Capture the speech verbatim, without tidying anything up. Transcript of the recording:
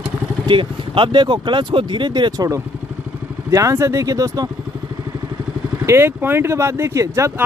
ठीक है। अब देखो क्लच को धीरे धीरे छोड़ो, ध्यान से देखिए दोस्तों, एक पॉइंट के बाद देखिए जब।